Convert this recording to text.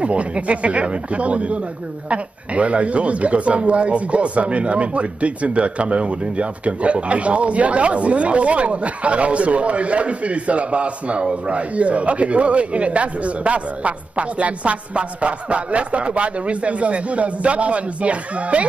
Morning, Cecilia. I mean, good morning. Surely you don't agree with her. Well, I don't, because of course, I mean, predicting that Cameroon would win the African Cup of Nations. Yeah, that was the only one. And also, everything he said about Arsenal was right. Yeah. So okay, wait, you know, that's past, like past. Let's talk about the recent. It's as good as his last result. Yeah. Thank